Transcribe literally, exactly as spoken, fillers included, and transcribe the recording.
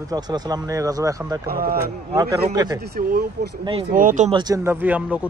वसल्लम ने ग़ज़वा खंदक के मौके पर आकर रोके थे। नहीं, वो तो मस्जिद नबी हम लोग को।